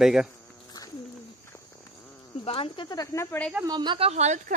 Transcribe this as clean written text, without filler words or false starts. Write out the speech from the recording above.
पड़ेगा। बांध के तो रखना पड़ेगा, मम्मा का हालत।